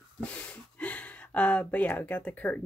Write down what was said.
But yeah, I got the curtain.